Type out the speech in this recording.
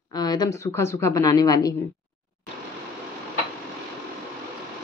एकदम सूखा सूखा बनाने वाली हूँ।